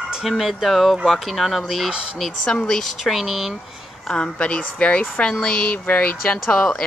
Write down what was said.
Timid though, walking on a leash, needs some leash training, but he's very friendly, very gentle.